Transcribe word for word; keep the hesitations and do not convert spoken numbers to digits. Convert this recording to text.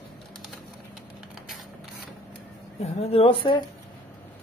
همه درسته؟